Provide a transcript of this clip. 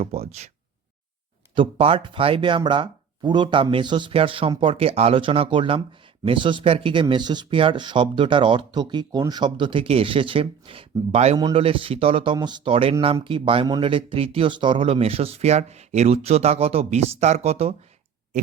Pause. তো part 5-এ আমরা পুরোটা মেসোস্ফিয়ার সম্পর্কে আলোচনা করলাম। মেসোস্ফিয়ার কী? মেসোস্ফিয়ার শব্দটার অর্থ কী, কোন শব্দ থেকে এসেছে, বায়ুমণ্ডলের শীতলতম স্তরের নাম কি, বায়ুমণ্ডলের তৃতীয় স্তর হলো মেসোস্ফিয়ার, এর উচ্চতা কত, বিস্তার কত।